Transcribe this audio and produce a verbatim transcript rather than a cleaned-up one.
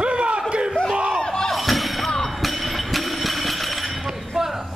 Hyvä Kimmo!